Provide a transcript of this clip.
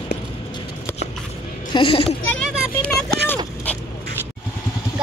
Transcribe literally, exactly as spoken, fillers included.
चलिए भाभी मैं करूं।